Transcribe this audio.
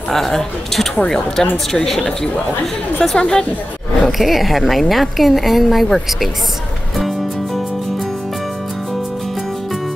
Tutorial, demonstration, if you will. So that's where I'm heading. Okay, I have my napkin and my workspace.